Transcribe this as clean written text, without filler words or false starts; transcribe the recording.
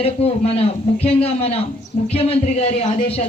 మేరకు ముఖ్యంగా మన ముఖ్యమంత్రి గారి ఆదేశాల.